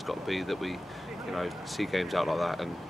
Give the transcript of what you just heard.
Got to be that we see games out like that and.